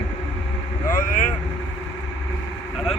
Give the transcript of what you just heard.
அதாவது கடல்.